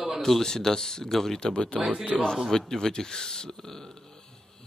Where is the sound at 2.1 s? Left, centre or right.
Centre.